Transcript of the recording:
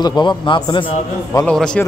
Babam ne yaptınız? Vallahi uğraşıyoruz.